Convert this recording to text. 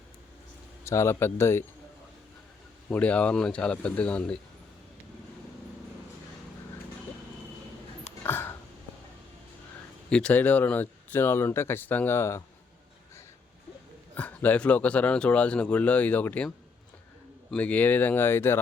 చాలా పెద్దది గుడి ఆవరణం, చాలా పెద్దగా ఉంది. ఇటు సైడ్ ఎవరైనా వచ్చిన వాళ్ళు ఉంటే ఖచ్చితంగా లైఫ్లో ఒకసారైనా చూడాల్సిన గుడిలో ఇది ఒకటి. మీకు ఏ విధంగా అయితే.